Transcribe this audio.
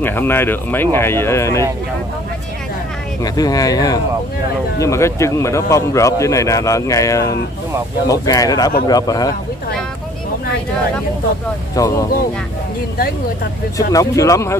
Ngày hôm nay được mấy ngày vậy này? Ngày thứ hai ha. Nhưng mà cái chân mà nó bong rộp vậy này nè là ngày một ngày nó đã bong rộp rồi hả? Hôm nay trời Trời ơi. Nhìn thấy người thật việc sức nóng dữ lắm hả?